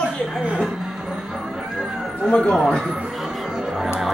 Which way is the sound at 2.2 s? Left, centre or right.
Centre.